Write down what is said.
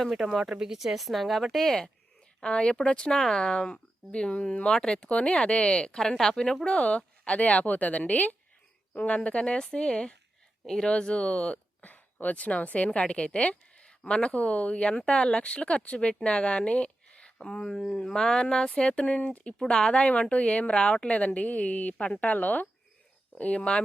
Metre motor బిగించేస్తున్నాం కాబట్టి ఎప్పుడొచ్చినా motor ఎత్తుకొని అదే కరెంట్ ఆపినప్పుడు అదే ఆఫ్ అవుతుందండి. అందుకనేసి ఈరోజు వచ్చినాం చేను కాడికైతే. మనకు ఎంత లక్షలు ఖర్చు పెట్టినా కానీ మన చేతి నుంచి ఇప్పుడు ఆదాయం అంటూ ఏం రావట్లేదండి ఈ పంటలో. ఈ.